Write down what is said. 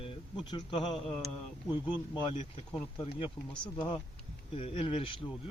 Bu tür daha uygun maliyetli konutların yapılması daha elverişli oluyor.